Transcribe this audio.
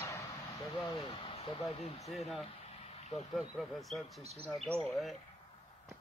Sebadin, Sebadin Cena, doktor profesor Çiçina Dohe.